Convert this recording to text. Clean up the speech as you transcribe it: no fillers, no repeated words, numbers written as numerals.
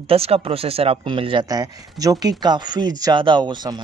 10 का प्रोसेसर आपको मिल जाता है, जो कि काफ़ी ज़्यादा औसम है।